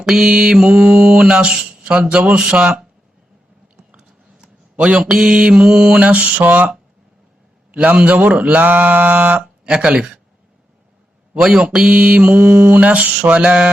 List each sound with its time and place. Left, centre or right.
0.0 s mantra: centre
0.7 s mantra: right
0.9 s speech: right
3.9 s a sound: centre
5.3 s mantra: centre
6.0 s speech: right
6.4 s mantra: right
7.7 s mantra: right
9.7 s mantra: centre
11.6 s speech: right
12.8 s speech: right